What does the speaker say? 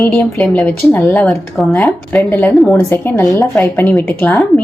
Medium ஃப்ளேமில் வச்சு நல்லா வறுத்துக்கோங்க. 2லேருந்து 3 செகண்ட் நல்லா ஃப்ரை பண்ணி விட்டுக்கலாம்.